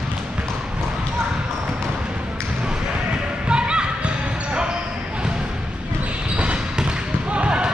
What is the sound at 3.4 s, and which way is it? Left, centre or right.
Basketball bounce, right.